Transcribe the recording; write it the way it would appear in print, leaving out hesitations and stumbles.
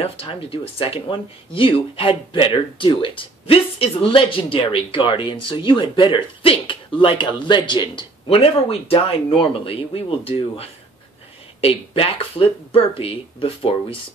Enough time to do a second one? You had better do it. This is legendary, Guardian, so you had better think like a legend. Whenever we die normally, we will do a backflip burpee before we